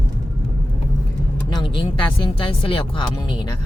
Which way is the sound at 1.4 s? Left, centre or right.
Centre.